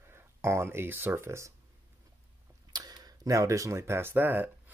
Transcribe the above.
on a surface. Now, additionally past that,